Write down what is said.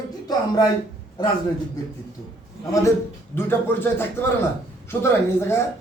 ব্যক্তিত্ব, আমরাই রাজনৈতিক ব্যক্তিত্ব, আমাদের দুইটা পরিচয় থাকতে পারে না। সুতরাং এই জায়গায়।